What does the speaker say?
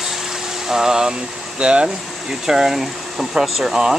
Then you turn compressor on.